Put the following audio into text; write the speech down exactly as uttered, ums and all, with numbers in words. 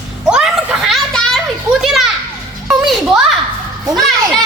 โอ้ยมึงก็หาอาจารย์ให้กูที่ล่ะบ่มีบ่ บ่มี.